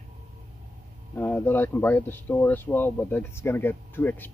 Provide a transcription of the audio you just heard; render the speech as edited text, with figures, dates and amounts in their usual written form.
That I can buy at the store as well, but that's gonna get too expensive.